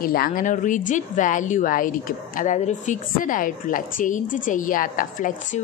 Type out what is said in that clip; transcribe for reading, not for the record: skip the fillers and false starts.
ഇല്ല, അങ്ങനെ rigid value ആയിരിക്കും. അതായത് ഒരു ഫിക്സഡ് ആയിട്ടുള്ള, ചേഞ്ച് ചെയ്യാത്ത,